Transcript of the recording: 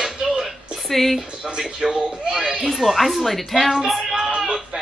See? Somebody killed old Fred. These little isolated towns.